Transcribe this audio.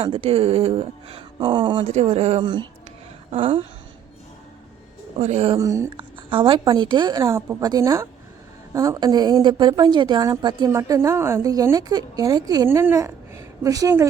வந்துட்டு ஒரு அவாய்ட் பண்ணிவிட்டு நான் அப்போ பார்த்தீங்கன்னா இந்த பிரபஞ்ச தியானம் பற்றி மட்டும்தான் வந்து எனக்கு என்னென்ன விஷயங்கள்.